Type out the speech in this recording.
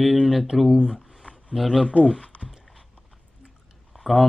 Nul ne trouve de repos. Comme.